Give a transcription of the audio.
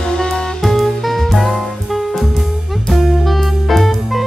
(no speech)